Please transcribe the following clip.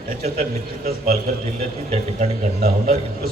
त्याच्या तर निश्चितच पालघर जिल्ह्याची त्या ठिकाणी गणना होणार. इतकं.